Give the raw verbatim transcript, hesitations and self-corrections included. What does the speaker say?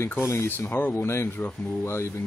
Been calling you some horrible names, Rockmore, while you've been.